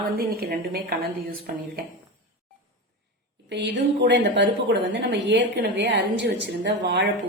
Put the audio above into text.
வந்து இன்னைக்கு ரெண்டுமே கலந்து யூஸ் பண்ணியிருக்கேன். இப்போ இதுவும் கூட இந்த பருப்பு கூட வந்து நம்ம ஏற்கனவே அரிஞ்சு வச்சிருந்த வாழைப்பூ.